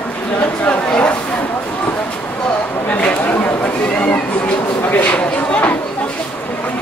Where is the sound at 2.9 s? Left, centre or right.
Left.